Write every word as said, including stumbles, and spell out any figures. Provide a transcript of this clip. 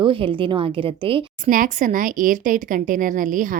ಹೆಲ್ದಿನೂ ಆಗಿರುತ್ತೆ. ಸ್ನ್ಯಾಕ್ಸನ್ನು air tight ಕಂಟೈನರ್ನಲ್ಲಿ.